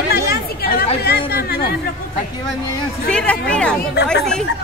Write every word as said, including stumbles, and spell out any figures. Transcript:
Yancy que lo va a cuidar, cama, no se preocupe. Aquí va Yancy. Sí, respira. Hoy sí.